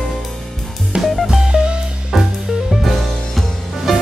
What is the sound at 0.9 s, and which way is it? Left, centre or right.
Music, right.